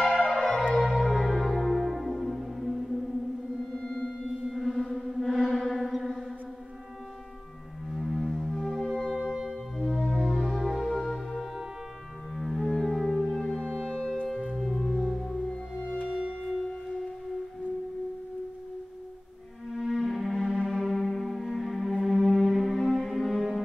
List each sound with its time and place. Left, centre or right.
0.0 s music: centre
0.4 s music: centre
3.7 s music: centre
4.2 s music: centre
5.6 s a sound: centre
8.1 s music: centre
9.1 s music: centre
9.8 s music: centre
13.6 s music: left
14.6 s music: centre
19.7 s cello: centre
22.0 s music: centre